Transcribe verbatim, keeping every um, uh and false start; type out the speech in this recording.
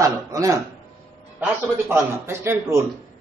ఓకేనా? రాష్ట్రపతి పాలన, ప్రెసిడెంట్ రూల్.